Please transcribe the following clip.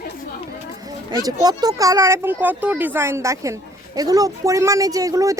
এই যে কত কালার এবং কত ডিজাইন দেখেন, এগুলো পরিমাণে যে এগুলো।